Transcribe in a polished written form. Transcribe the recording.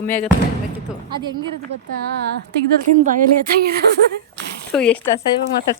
ಕಮ್ಮಿ ಆಗುತ್ತೆ ಅನ್ಬೇಕಿತ್ತು. ಅದು ಹೆಂಗಿರೋದು ಗೊತ್ತಾ? ತೆಗ್ದಲ್ಲಿ ತಿಂದು ಬಾಯಲ್ಲಿ ಎತ್ತಂಗಿರೋದು. ಎಷ್ಟು ಅಸಹ್ಯವಾಗಿ ಮಾತಾಡ್ತೀಯ.